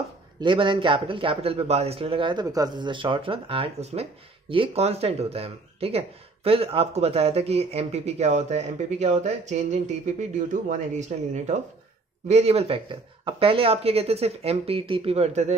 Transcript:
Labour and capital, capital पे बार इसलिए लगाया था because this is a short run and उसमें ये कांस्टेंट होता है, ठीक है। फिर आपको बताया था कि एमपीपी क्या होता है। एमपीपी क्या होता है? Change in TPP due to one additional unit of variable factor. अब पहले आप क्या कहते थे, सिर्फ एमपी टीपी पढ़ते थे।